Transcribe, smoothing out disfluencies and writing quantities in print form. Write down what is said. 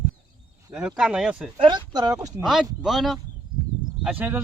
যাই হোক, কানাই আছে। আরে তোরা কষ্ট। আজ বয় না। আচ্ছা।